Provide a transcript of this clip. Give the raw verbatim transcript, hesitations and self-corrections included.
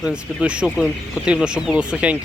В принципі, дощу, коли потрібно, щоб було сухеньке.